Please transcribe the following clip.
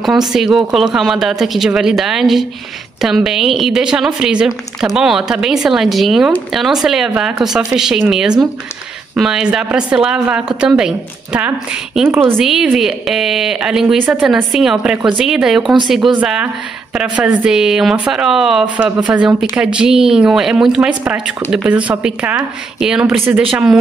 Consigo colocar uma data aqui de validade também e deixar no freezer, tá bom? Ó, tá bem seladinho. Eu não selei a vácuo, eu só fechei mesmo. Mas dá pra selar a vácuo também, tá? Inclusive, a linguiça tendo assim, ó, pré-cozida, eu consigo usar pra fazer uma farofa, pra fazer um picadinho. É muito mais prático. Depois é só picar e eu não preciso deixar muito.